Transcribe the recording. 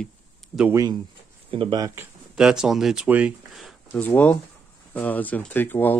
The wing in the back, that's on its way as well. It's gonna take a while.